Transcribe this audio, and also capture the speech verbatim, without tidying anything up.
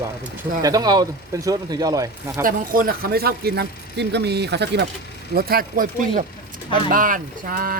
แต่ต้องเอาเป็นชุดมันถึงจะอร่อยนะครับ แต่บางคนอะเขาไม่ชอบกินน้ำจิ้มก็มีเขาชอบกินแบบรสชาติกล้วยปิ้งแบบบ้านๆใช่